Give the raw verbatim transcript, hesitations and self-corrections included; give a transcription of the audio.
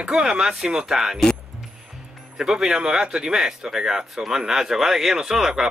Ancora Massimo Tani. Sei proprio innamorato di me sto ragazzo, mannaggia, guarda che io non sono da quella